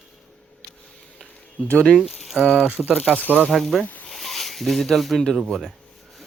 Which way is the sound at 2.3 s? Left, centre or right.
Left.